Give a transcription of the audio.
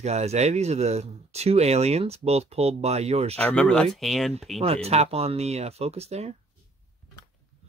Guys, eh? These are the two aliens, both pulled by yours truly. I remember that's hand painted. Want to tap on the focus there?